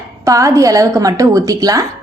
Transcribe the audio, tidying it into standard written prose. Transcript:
பாதி அளவுக்கு மட்டும் ஊற்றிக்கலாம்.